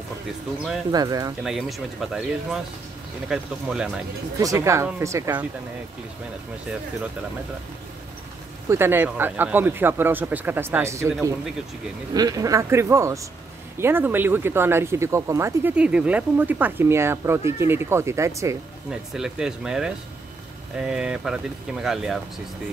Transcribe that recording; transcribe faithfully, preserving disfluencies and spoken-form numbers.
Φορτιστούμε Βέβαια. Και να γεμίσουμε τις μπαταρίες μας. Είναι κάτι που το έχουμε όλοι ανάγκη. Φυσικά, Πόσο μάλλον φυσικά. Όσοι ήταν κλεισμένοι, ας πούμε, σε αυστηρότερα μέτρα. Που ήταν χρόνια, ναι, ναι. ακόμη πιο απρόσωπες καταστάσεις εκεί. Ναι, και δεν έχουν δει και τους συγγενείς. Ακριβώς. Για να δούμε λίγο και το αναρριχητικό κομμάτι, γιατί ήδη βλέπουμε ότι υπάρχει μια πρώτη κινητικότητα, έτσι. Ναι, τις τελευταίες μέρες ε, παρατηρήθηκε μεγάλη αύξηση.